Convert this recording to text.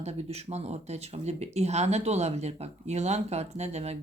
Bir düşman ortaya çıkabilir. Bir ihanet olabilir. Bak, yılan kartı ne demek?